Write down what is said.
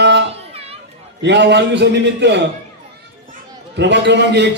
या वाढदिवसानिमित्त प्रभाग क्रमांक 1.